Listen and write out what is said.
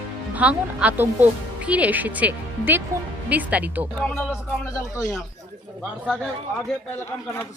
ভাঙন আতঙ্ক ফিরে এসেছে। দেখুন বিস্তারিত। आगे पहले काम करना।